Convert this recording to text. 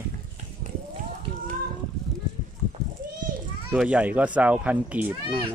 ตัวใหญ่ก็20,000 กีบ